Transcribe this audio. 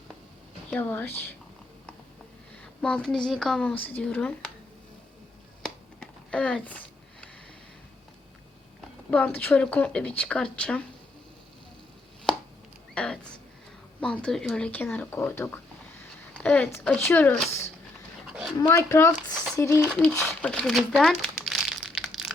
Yavaş. Bantın izini kalmaması diyorum. Evet. Bantı şöyle komple bir çıkartacağım. Evet. Bantı şöyle kenara koyduk. Evet, açıyoruz. Minecraft seri 3 paketimizden.